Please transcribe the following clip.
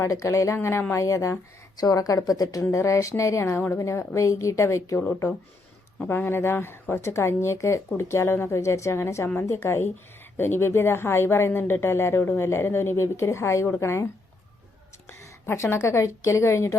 അടുക്കളയിൽ അങ്ങനെ അമ്മായി അതാ ചോറൊക്കെ അടുപ്പത്തിട്ടുണ്ട്. റേഷൻ അരിയാണ്, അതുകൊണ്ട് പിന്നെ വൈകിട്ടേ വെക്കുള്ളൂ കേട്ടോ. അപ്പോൾ അങ്ങനെ ഇതാ കുറച്ച് കഞ്ഞിയൊക്കെ കുടിക്കാമല്ലോ എന്നൊക്കെ വിചാരിച്ച് അങ്ങനെ ചമ്മന്തിയൊക്കെ ആയി. ധോനി ബേബി അതാ ഹായ് പറയുന്നുണ്ട് കേട്ടോ എല്ലാവരോടും. എല്ലാവരും ധോനി ബേബിക്കൊരു ഹായ് കൊടുക്കണേ. ഭക്ഷണമൊക്കെ കഴിക്കൽ കഴിഞ്ഞിട്ട്.